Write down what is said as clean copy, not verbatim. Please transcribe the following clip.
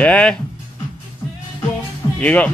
Yeah? What? You got